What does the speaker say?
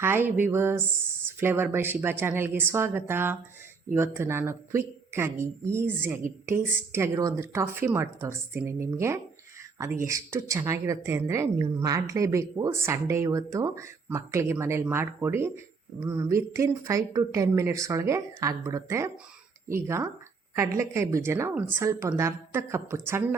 Hi viewers, flavour by Shiba ಚಾನೆಲ್ಗೆ ಸ್ವಾಗತ. ಇವತ್ತು ನಾನು ಕ್ವಿಕ್ಕಾಗಿ, ಈಸಿಯಾಗಿ, ಟೇಸ್ಟಿಯಾಗಿರೋ ಒಂದು ಟಾಫಿ ಮಾಡಿ ತೋರಿಸ್ತೀನಿ ನಿಮಗೆ. ಅದು ಎಷ್ಟು ಚೆನ್ನಾಗಿರುತ್ತೆ ಅಂದರೆ ನೀವು ಮಾಡಲೇಬೇಕು. ಸಂಡೇ ಇವತ್ತು ಮಕ್ಕಳಿಗೆ ಮನೇಲಿ ಮಾಡಿಕೊಡಿ. Within 5 to 10 minutes ಒಳಗೆ ಆಗಿಬಿಡುತ್ತೆ. ಈಗ ಕಡಲೆಕಾಯಿ ಬೀಜನ ಒಂದು ಸ್ವಲ್ಪ, ಒಂದು ಅರ್ಧ ಕಪ್ಪು ಸಣ್ಣ.